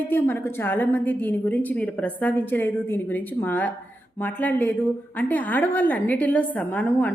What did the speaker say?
అయితే మనకు చాలామంది దీని గురించి మీరు ప్రస్తావించలేదు, దీని గురించి మాట్లాడలేదు అంటే ఆడవాళ్ళు అన్నిటిలో సమానము.